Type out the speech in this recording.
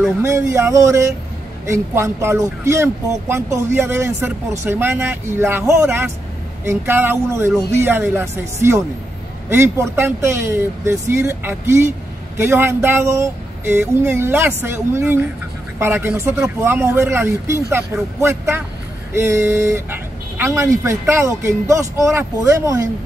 Los mediadores en cuanto a los tiempos, cuántos días deben ser por semana y las horas en cada uno de los días de las sesiones. Es importante decir aquí que ellos han dado un enlace, un link, para que nosotros podamos ver las distintas propuestas. Han manifestado que en 2 horas podemos